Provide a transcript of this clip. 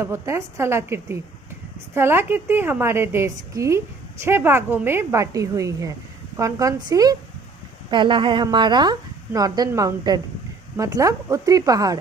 होता है स्थलाकृति। स्थलाकृति हमारे देश की 6 भागों में बांटी हुई है। कौन कौन सी? पहला है हमारा नॉर्दर्न माउंटेन, मतलब उत्तरी पहाड़।